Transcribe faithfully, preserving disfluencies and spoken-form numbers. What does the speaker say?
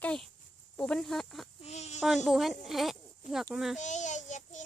ใกล้ ปูมันฮะ ตอนปูให้ให้เหือกมา เจ๊อย่าเหยียบที่